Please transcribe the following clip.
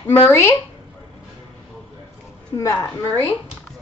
Murray. Matt Murray.